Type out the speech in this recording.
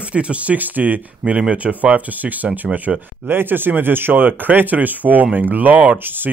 50 to 60 millimeter, 5 to 6 centimeter. Latest images show a crater is forming, large.